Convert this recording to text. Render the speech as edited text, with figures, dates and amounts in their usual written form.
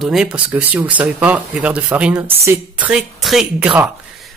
Donné, parce que si vous ne savez pas, les vers de farine, c'est très très gras.